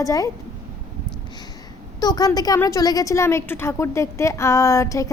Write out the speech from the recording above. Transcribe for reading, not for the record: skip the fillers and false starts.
যায়। তো ওখান থেকে আমরা চলে গেছিলাম একটু ঠাকুর দেখতে। আর।